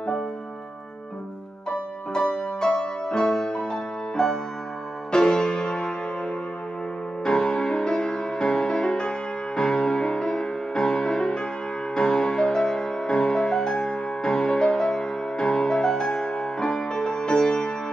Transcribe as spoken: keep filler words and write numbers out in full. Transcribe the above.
(no speech)